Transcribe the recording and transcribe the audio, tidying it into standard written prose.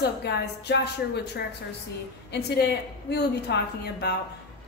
What's up guys, Josh here with TraxRC, and today we will be talking about